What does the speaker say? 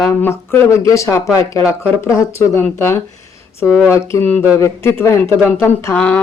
ಮಕ್ಕಳ ಬಗ್ಗೆ ಶಾಪ ಹಾಕ್ಯಾಳ, ಕರ್ಪೂರ ಹಚ್ಚೋದಂತ. ಸೊ ಆಕಿಂದ ವ್ಯಕ್ತಿತ್ವ ಎಂಥದಂತಂದು.